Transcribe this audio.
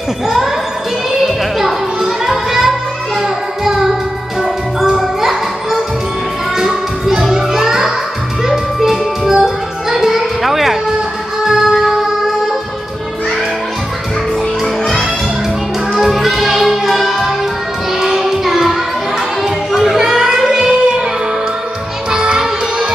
Đâu kìa?